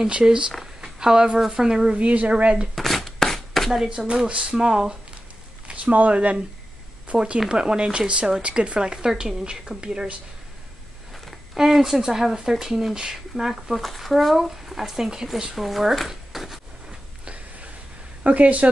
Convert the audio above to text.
Inches. However, from the reviews I read that it's a little small, smaller than 14.1 inches, so it's good for like 13-inch computers. And since I have a 13-inch MacBook Pro, I think this will work. Okay, so